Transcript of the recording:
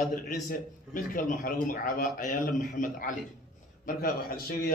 Ciise, mid kalena waxaa lagu magacaabaa Ayaanle Maxamed Cali. Marka waxaa la sheegaya.